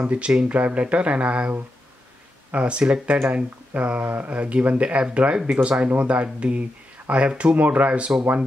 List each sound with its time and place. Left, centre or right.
0.1 s speech: right
0.6 s speech: right
2.5 s speech: right
4.0 s speech: right
7.5 s speech: right